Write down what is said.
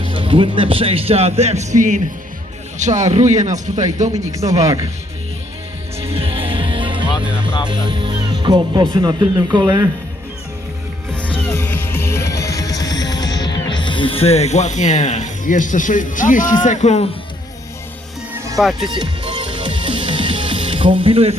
Płynne przejścia, death spin. Czaruje nas tutaj Dominik Nowak. Ładnie, naprawdę. Kombosy na tylnym kole. I cyk, ładnie. Jeszcze 30 sekund. Patrzcie. Kombinuje.